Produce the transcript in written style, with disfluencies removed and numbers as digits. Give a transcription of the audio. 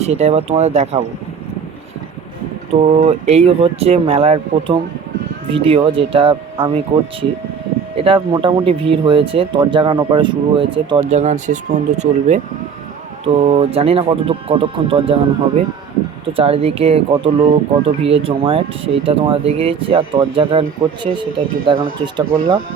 সেটা এবার তোমাদের দেখাবো। তো এই হচ্ছে মেলার প্রথম ভিডিও যেটা আমি করছি। এটা মোটামুটি ভিড় হয়েছে, তরজা গান ওপারে শুরু হয়েছে, তরজা গান শেষ পর্যন্ত চলবে। তো জানি না কতক্ষণ তরজা গান হবে। তো চারিদিকে কত লোক, কত ভিড়ের জমায়েত, সেইটা তোমাদের দেখিয়ে দিচ্ছি। আর তরজা গান করছে সেটা একটু দেখানোর চেষ্টা করলাম।